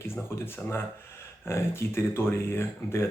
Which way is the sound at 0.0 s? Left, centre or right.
Left.